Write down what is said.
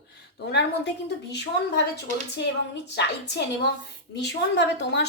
তো ওনার মধ্যে কিন্তু ভীষণভাবে চলছে এবং উনি চাইছেন এবং ভীষণভাবে তোমার।